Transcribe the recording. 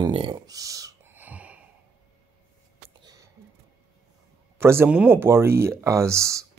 News. President Muhammadu Buhari has